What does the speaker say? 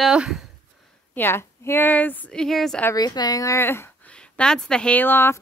So yeah, here's everything. That's the hayloft.